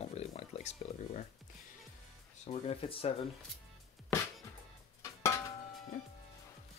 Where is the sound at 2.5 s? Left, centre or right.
Left.